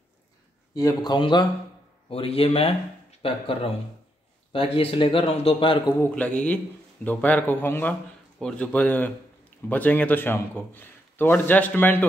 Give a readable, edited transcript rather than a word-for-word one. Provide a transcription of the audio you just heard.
ये अब खाऊंगा और ये मैं पैक कर रहा हूँ। पैक ये इसलिए कर रहा हूँ, दोपहर को भूख लगेगी, दोपहर को खाऊंगा, और जो बचेंगे तो शाम को। तो एडजस्टमेंट।